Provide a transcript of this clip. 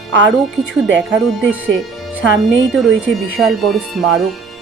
আরও কিছু দেখার উদ্দেশ্যে সামনেই তো রয়েছে বিশাল বড় স্মারক।